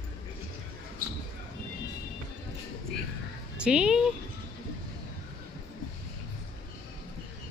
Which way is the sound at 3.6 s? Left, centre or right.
Centre.